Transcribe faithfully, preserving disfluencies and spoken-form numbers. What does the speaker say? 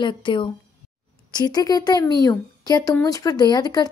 लगते हो। जीते कहता है, मियुंग क्या तुम मुझ पर दया करते?